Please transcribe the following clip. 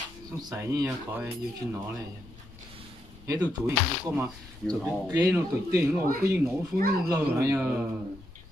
Xong sải như có yêu chuyện nó này. Thế tôi chủ yếu có mà cái nó tuổi tiền nó có những nó xuống lâu rồi này.